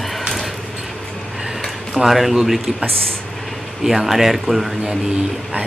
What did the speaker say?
Kemarin gue beli kipas yang ada air coolernya di